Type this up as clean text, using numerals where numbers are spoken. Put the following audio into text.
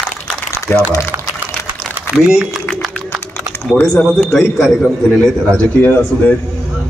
क्या बात. मी मोरे साहेबांचे काही कार्यक्रम केलेले आहेत, राजकीय असू देत.